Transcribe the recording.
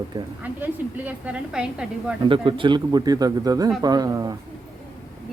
అందుకని సింపుల్గా ఇస్తారండి. పైన కడ్డీ బార్డర్. అంటే కుర్చీలకు బుట్టి తగ్గుతుంది.